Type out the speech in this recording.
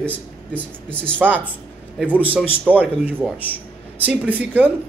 desses fatos, a evolução histórica do divórcio. Simplificando,